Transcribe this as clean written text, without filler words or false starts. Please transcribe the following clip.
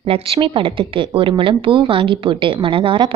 லட்சுமி படத்துக்கு ஒரு முழம் பூ வாங்கி போட்டு மனதார.